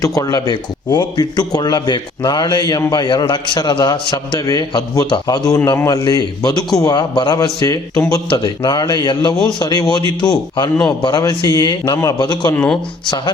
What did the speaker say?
ಇಟ್ಟುಕೊಳ್ಳಬೇಕು, ಹೋಪ್ ಇಟ್ಟುಕೊಳ್ಳಬೇಕು. ನಾಳೆ ಎಂಬ ಎರಡಕ್ಷರದ ಶಬ್ದವೇ ಅದ್ಭುತ. ಅದು ನಮ್ಮಲ್ಲಿ ಬದುಕುವ ಭರವಸೆ ತುಂಬುತ್ತದೆ. ನಾಳೆ ಎಲ್ಲವೂ ಸರಿ ಹೋದೀತು ಅನ್ನೋ ಭರವಸೆಯೇ ನಮ್ಮ ಬದುಕನ್ನು ಸಹ.